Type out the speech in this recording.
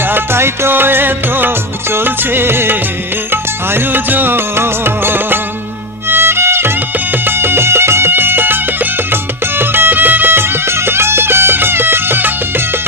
তাই তো এত চলছে আয়োজন।